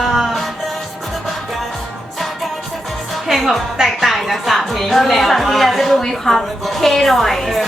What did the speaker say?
เพลงแบบแตกต่างจากสามเพลงที่แล้ว สามที่แล้วจะดูมีความเท่หน่อย เออ